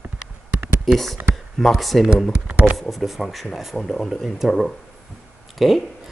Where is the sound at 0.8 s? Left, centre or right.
Centre.